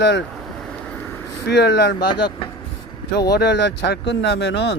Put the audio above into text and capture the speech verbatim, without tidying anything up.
날 수요일 날 맞아 저 월요일 날 잘 끝나면은.